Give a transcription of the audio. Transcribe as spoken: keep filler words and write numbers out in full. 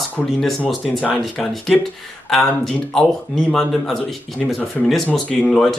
Maskulinismus, den es ja eigentlich gar nicht gibt, ähm, dient auch niemandem. Also ich, ich nehme jetzt mal Feminismus gegen Leute,